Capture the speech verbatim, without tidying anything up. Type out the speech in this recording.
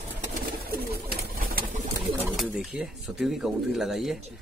ये कबूतरी देखिए, सुती हुई कबूतरी लगाई है।